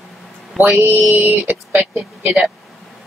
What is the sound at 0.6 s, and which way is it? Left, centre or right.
Speech, centre.